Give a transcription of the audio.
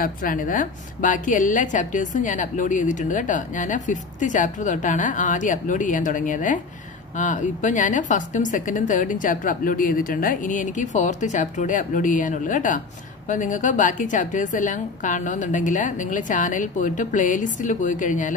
ചാപ്റ്ററാണിത്. ബാക്കി എല്ലാ ചാപ്റ്റേഴ്സും ഞാൻ അപ്ലോഡ് ചെയ്തിട്ടുണ്ട് കേട്ടോ. ഞാൻ ഫിഫ്ത്ത് ചാപ്റ്റർ തൊട്ടാണ് ആദ്യം അപ്ലോഡ് ചെയ്യാൻ തുടങ്ങിയത്. ഇപ്പം ഞാൻ ഫസ്റ്റും സെക്കൻഡും തേർഡും ചാപ്റ്റർ അപ്ലോഡ് ചെയ്തിട്ടുണ്ട്. ഇനി എനിക്ക് ഫോർത്ത് ചാപ്റ്റർ കൂടെ അപ്ലോഡ് ചെയ്യാനുള്ളൂ കേട്ടോ. അപ്പോൾ നിങ്ങൾക്ക് ബാക്കി ചാപ്റ്റേഴ്സ് എല്ലാം കാണണമെന്നുണ്ടെങ്കിൽ നിങ്ങൾ ചാനലിൽ പോയിട്ട് പ്ലേലിസ്റ്റിൽ പോയി കഴിഞ്ഞാൽ.